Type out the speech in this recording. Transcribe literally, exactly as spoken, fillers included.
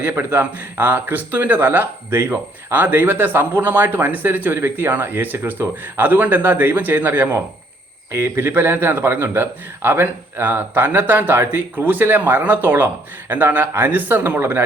പരിചയപ്പെടുത്താം. ആ ക്രിസ്തുവിന്റെ തല ദൈവം. ആ ദൈവത്തെ സമ്പൂർണ്ണമായിട്ടും അനുസരിച്ച ഒരു വ്യക്തിയാണ് യേശു ക്രിസ്തു. അതുകൊണ്ട് എന്താ ദൈവം ചെയ്യുന്നറിയാമോ? ഈ ഫിലിപ്പ് ലേഖനത്തിനകത്ത് പറയുന്നുണ്ട്, അവൻ ആ, തന്നെത്താൻ താഴ്ത്തി ക്രൂശിലെ മരണത്തോളം എന്താണ് അനുസരണമുള്ളവനായി.